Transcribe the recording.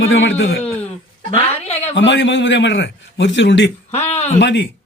ಮದುವೆ ಮಾಡಿದ್ದದ. ಭಾರಿ ಆಗ್ಯಾವ. ಅಂಬಾನಿ ಮಗ ಮದುವೆ ಮಾಡ್ರ ಮೋತಿಚೂರ್ ಉಂಡಿ. ಅಂಬಾನಿ.